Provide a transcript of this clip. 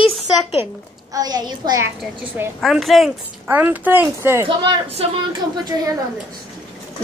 He's second. Oh yeah, you play after. Just wait. I'm playing third. Come on, someone come put your hand on this.